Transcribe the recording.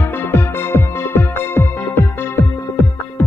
(no speech)